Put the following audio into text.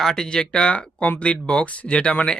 8 ইঞ্চি একটা complete box, যেটা মানে